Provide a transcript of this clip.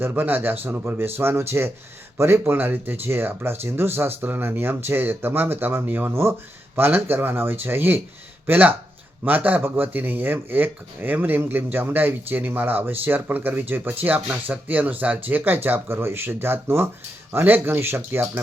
દર્ભના જ આસન ઉપર બેસવાનું છે. પરિપૂર્ણ રીતે જે આપણા સિંધુ શાસ્ત્રના નિયમ છે એ તમામે તમામ નિયમોનું પાલન કરવાના હોય છે. અહીં પહેલાં માતા ભગવતીની એમ એક એમ રીમ ક્લીમ ચામુંડાઈ વિચેની માળા અવશ્ય અર્પણ કરવી જોઈએ. પછી આપના શક્તિ અનુસાર જે કાંઈ જાપ કરવો એ જાતનો અનેક ગણી શક્તિ આપને.